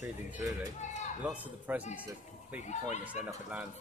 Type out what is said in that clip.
Feelings, really. Lots of the presents are completely pointless, end up at landfill.